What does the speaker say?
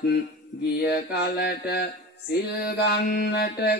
ගිය කලට සිල් ගන්නට.